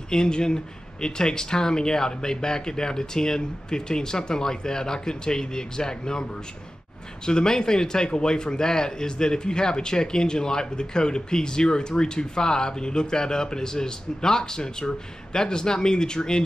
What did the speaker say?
engine, it takes timing out. It may back it down to 10, 15, something like that. I couldn't tell you the exact numbers. So the main thing to take away from that is that if you have a check engine light with the code of P0325 and you look that up and it says knock sensor, that does not mean that your engine